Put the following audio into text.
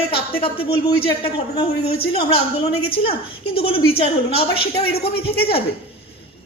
কাঁপতে কাঁপতে বলবো ওই যে একটা ঘটনা হয়েছিল, আমরা আন্দোলনে গেছিলাম কিন্তু কোনো বিচার হলো না, আবার সেটাও এরকমই থেকে যাবে।